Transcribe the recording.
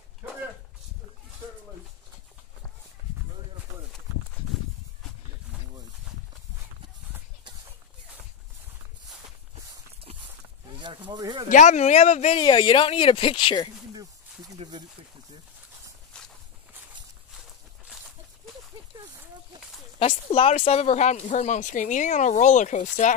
Come here. Let's keep turning loose. Where are we going to put him? You gotta come over here then. Gavin, we have a video. You don't need a picture. You can do video picture too. I took a picture of your picture. That's the loudest I've ever heard Mom scream, even on a roller coaster. That